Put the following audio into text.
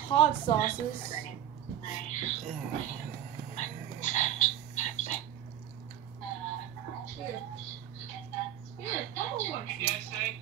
Hot sauces. Here. Here, Papa wants you.